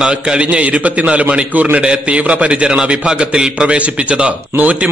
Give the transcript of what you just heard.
കഴിഞ്ഞ 24 മണിക്കൂറിനിടെ തീവ്രപരിചരണ വിഭാഗത്തിൽ പ്രവേശിപ്പിച്ചത്.